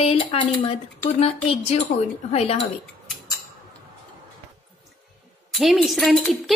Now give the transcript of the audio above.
तेल आणि मध पूर्ण एकजीव व्हायला हवे. हे मिश्रण इतके